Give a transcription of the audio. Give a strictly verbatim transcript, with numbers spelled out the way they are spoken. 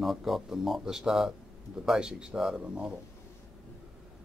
I've got the, the start, the basic start of a model.